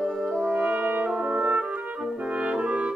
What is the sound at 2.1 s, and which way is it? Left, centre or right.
Brass instrument, right.